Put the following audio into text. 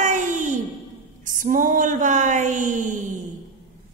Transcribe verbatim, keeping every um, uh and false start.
Small y.